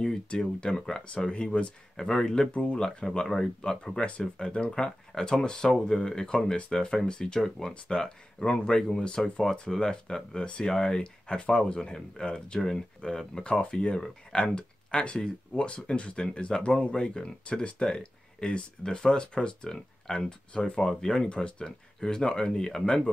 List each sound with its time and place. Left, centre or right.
0.3 s speech: left
2.0 s speech: centre
2.5 s speech: left
2.8 s speech: centre
7.4 s speech: centre
7.7 s speech: centre